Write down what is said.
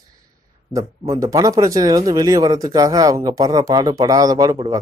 இந்த பணப்பிரச்சனையிலேருந்து வெளியே வர்றதுக்காக அவங்க படுற பாடு படாத பாடுபடுவாங்க.